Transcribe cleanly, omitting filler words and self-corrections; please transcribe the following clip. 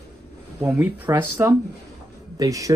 When we press them, they should